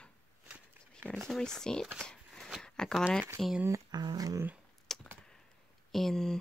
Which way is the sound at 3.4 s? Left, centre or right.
Centre.